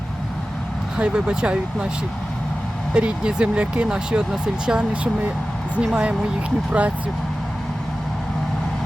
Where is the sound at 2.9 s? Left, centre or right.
Centre.